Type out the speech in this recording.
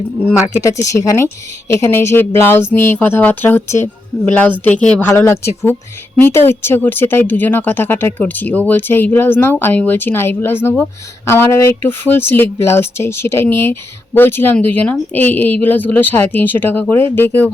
Market আছে সেখানেই। এখানে এসে ব্লাউজ নিয়ে কথাবার্তা হচ্ছে। ব্লাউজ দেখে ভালো লাগছে খুব, নিতেও ইচ্ছা করছে, তাই দুজনা কথা কাটা করছি। ও বলছে এই ব্লাউজ নাও, আমি বলছি না এই ব্লাউজ নেবো, আমার আবার একটু full sleeve blouse চাই, সেটাই নিয়ে বলছিলাম দুজনা। এই ব্লাউজগুলো 350 টাকা করে, দেখেও।